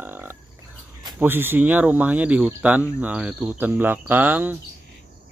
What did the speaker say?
Posisinya rumahnya di hutan. Nah, itu hutan belakang.